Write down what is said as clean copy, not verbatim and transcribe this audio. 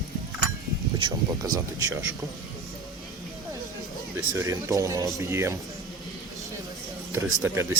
Хочу вам показати чашку. Десь орієнтовно об'єм 350.